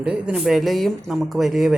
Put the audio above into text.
ഇതിന് വിലയും നമുക്ക് വലിയ.